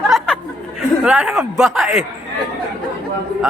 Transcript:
Wala nang baha eh.